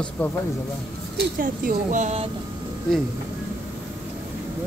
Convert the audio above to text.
Supervisor ba. Picha ti owada. Eh.